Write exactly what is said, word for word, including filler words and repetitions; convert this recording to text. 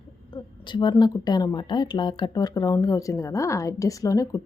చివరన కుట్టానమాట. ఇట్లా cut work రౌండ్గా వచ్చింది కదా, ఆ ఎడ్జెస్లోనే కుట్టాను.